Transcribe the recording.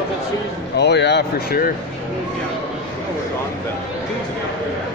Oh yeah, for sure.